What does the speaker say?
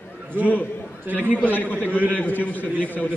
जो ट्रेकिङको लागि कतै गइरहेको थियो उसले देख्छ, उसले।